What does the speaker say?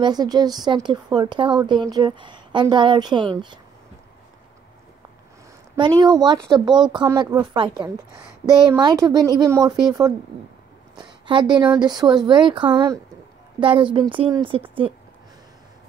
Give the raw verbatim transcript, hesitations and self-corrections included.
Messages sent to foretell danger and dire change. Many who watched the bold comet were frightened. They might have been even more fearful had they known this was very comet that has been seen in sixteen.